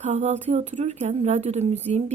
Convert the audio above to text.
Kahvaltıya otururken radyoda müziğin.